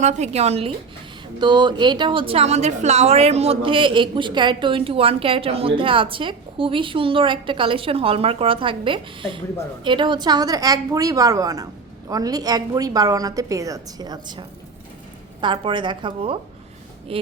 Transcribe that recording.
থেকে অনলি। তো এটা হচ্ছে আমাদের ফ্লাওয়ারের মধ্যে 21 ক্যারেট, 21 ক্যারেটের মধ্যে আছে। খুবই সুন্দর একটা কালেকশন, হলমার্ক করা থাকবে। 1 ভরি 12 আনা। এটা হচ্ছে আমাদের 1 ভরি 12 আনা, অনলি 1 ভরি 12 আনাতে পেয়ে যাচ্ছে। আচ্ছা, তারপরে দেখাবো।